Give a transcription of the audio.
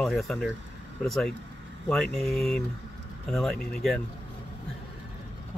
Don't hear thunder, but it's like lightning and then lightning again.